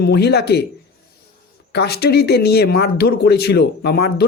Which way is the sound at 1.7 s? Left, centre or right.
Left.